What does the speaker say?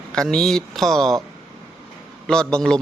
คันนี้ท่อ ลอดบังลม